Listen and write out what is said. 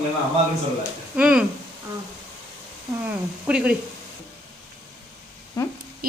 அம்மாவுக்குன்னு சொல்லல. ம் ம் குடி குடி. ம்.